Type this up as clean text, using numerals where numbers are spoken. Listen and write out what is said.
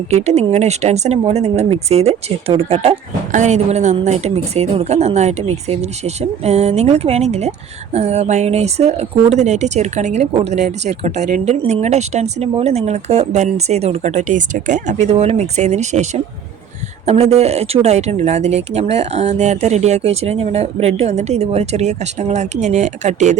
നോക്കിയിട്ട് നിങ്ങളുടെ ഇഷ്ടാനുസരണം പോലെ നിങ്ങൾ മിക്സ് ചെയ്ത് ചേർത്ത് കൊടുക്കുക കേട്ടോ. അങ്ങനെ ഇതുപോലെ നന്നായിട്ട് മിക്സ് ചെയ്ത് കൊടുക്കുക. നന്നായിട്ട് മിക്സ് ചെയ്തതിന് ശേഷം നിങ്ങൾക്ക് വേണമെങ്കിൽ മയോണൈസ് കൂടുതലായിട്ട് ചേർക്കുകയാണെങ്കിൽ കൂടുതലായിട്ട് ചേർക്കാം കേട്ടോ. രണ്ടും നിങ്ങളുടെ ഇഷ്ടാനുസരണം പോലെ നിങ്ങൾക്ക് ബാലൻസ് ചെയ്ത് കൊടുക്കാം കേട്ടോ ടേസ്റ്റൊക്കെ. അപ്പോൾ ഇതുപോലെ മിക്സ് ചെയ്തതിന് ശേഷം നമ്മളിത് ചൂടായിട്ടുണ്ടല്ലോ, അതിലേക്ക് നമ്മൾ നേരത്തെ റെഡിയാക്കി വെച്ചിട്ട് നമ്മുടെ ബ്രെഡ് വന്നിട്ട് ഇതുപോലെ ചെറിയ കഷ്ണങ്ങളാക്കി ഞാൻ കട്ട് ചെയ്ത്.